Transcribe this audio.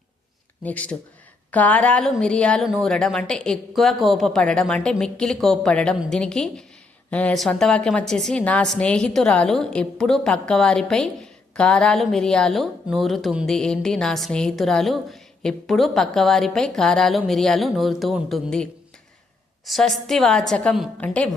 Next కారాలు మిరియాలు నూరడం అంటే ఎక్కువ కోపపడడం, అంటే మిక్కిలి కోపపడడం. దీనికి స్వంత వాక్యం వచ్చేసి నా స్నేహితురాలు ఎప్పుడూ పక్కవారిపై కారాలు మిరియాలు నూరుతుంది. ఏంటి? నా స్నేహితురాలు ఎప్పుడూ పక్కవారిపై కారాలు మిరియాలు నూరుతూ ఉంటుంది. స్వస్తివాచకం అంటే.